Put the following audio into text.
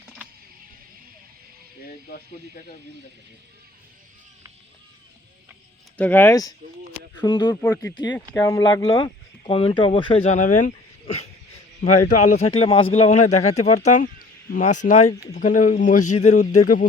এই 10 কোটি টাকার বিল দেখা। তো গাইস, সুন্দর প্রকৃতি কেমন লাগলো কমেন্টে অবশ্যই জানাবেন। ভাই, একটু আলো থাকলে মাছগুলো মনে হয় দেখাতে পারতাম, মাছ নাই ওখানে মসজিদের উদ্যোগে।